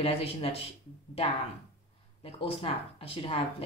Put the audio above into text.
Realization that, damn, like, oh snap, I should have